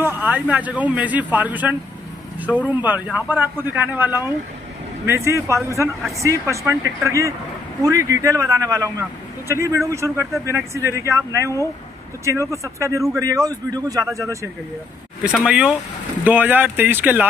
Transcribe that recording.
तो आज मैं आ चुका हूँ Messi Ferguson showroom पर। यहाँ पर आपको दिखाने वाला हूँ Messi Ferguson 8055 tractor की पूरी डिटेल बताने वाला हूँ मैं आपको। तो चलिए वीडियो को शुरू करते हैं बिना किसी देरी के। आप नए हो तो चैनल को सब्सक्राइब जरूर करिएगा और इस वीडियो को ज़्यादा से ज़्यादा शेयर करिएगा। किसान भाइयों, 2023 के लास्ट।